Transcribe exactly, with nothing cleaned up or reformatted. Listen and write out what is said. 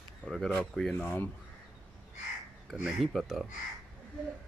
और अगर आपको ये नाम का नहीं पता।